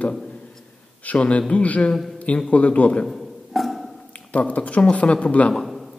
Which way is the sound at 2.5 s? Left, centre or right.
Left.